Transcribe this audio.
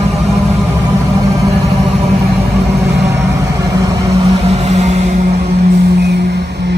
(no speech)